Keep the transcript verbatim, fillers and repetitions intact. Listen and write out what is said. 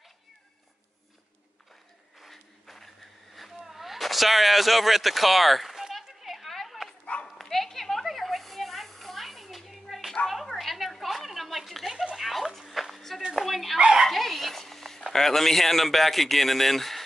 Sorry, I was over at the car. No, that's okay. I was, they came over here with me, and I'm climbing and getting ready to go over, and they're gone. And I'm like, did they go out? So they're going out the gate. All right, let me hand them back again, and then.